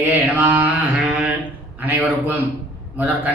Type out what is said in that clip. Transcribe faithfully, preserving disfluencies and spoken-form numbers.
நம. அனைவருக்கும் முதற்கண்.